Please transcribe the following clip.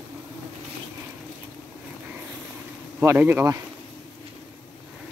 Vào đấy nha các bạn.